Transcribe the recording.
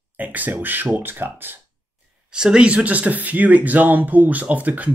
Excel shortcut. So these were just a few examples of the